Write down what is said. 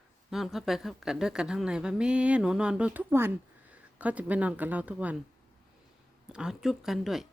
นอนเข้าไปเข้ากันด้วยกันข้างในว่าแม่หนูนอนด้วยทุกวัน เขาจะไปนอนกับเราทุกวัน เอาจุ๊บกันด้วย